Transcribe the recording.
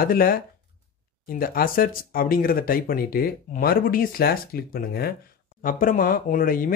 அதில் இந்த அசட்ஸ் அப்படிங்கிறத டைப் பண்ணிவிட்டு மறுபடியும் ஸ்லாஷ் கிளிக் பண்ணுங்கள். அப்புறமா உங்களோட இமேஜ்.